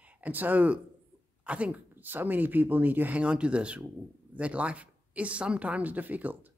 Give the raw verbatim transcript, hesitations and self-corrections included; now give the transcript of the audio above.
And so I think so many people need to hang on to this, that life is sometimes difficult.